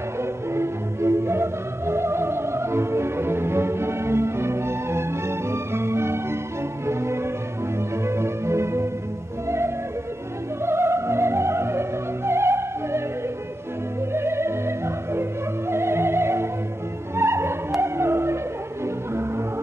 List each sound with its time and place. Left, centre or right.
0.2 s music: right
5.5 s organ: right
6.9 s music: right
10.6 s music: right
14.1 s music: right
15.7 s music: right